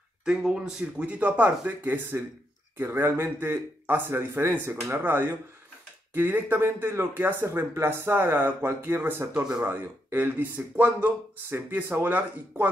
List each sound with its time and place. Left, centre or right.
0.2 s speech: centre; by 9.1 s right
9.3 s speech: centre
9.7 s speech: right